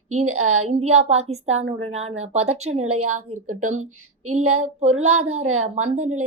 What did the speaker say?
India பாகிஸ்தானுடனான பதற்ற நிலையாக இருக்கட்டும், இல்ல பொருளாதார மந்த நிலை.